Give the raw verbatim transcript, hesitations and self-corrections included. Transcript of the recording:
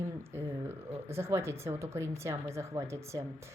Е, Захватяться ото корінцями, захватяться.